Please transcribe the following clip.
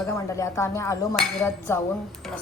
बघा मंडळी, आता आम्ही आलो मंदिरात जाऊन.